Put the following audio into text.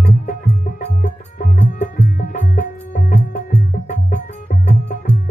(no speech)